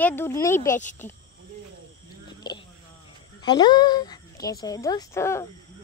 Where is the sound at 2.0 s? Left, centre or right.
Centre.